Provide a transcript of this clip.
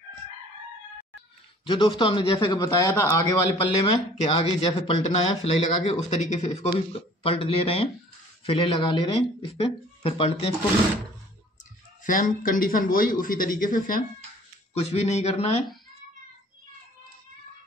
जो दोस्तों हमने जैसे कि बताया था आगे वाले पल्ले में कि आगे जैसे पलटना है सिलाई लगा के, उस तरीके से इसको भी पलट ले रहे हैं, सिलाई लगा ले रहे हैं इस पर, फिर पलटते हैं इसको भी। सेम कंडीशन वही, उसी तरीके से सेम, कुछ भी नहीं करना है।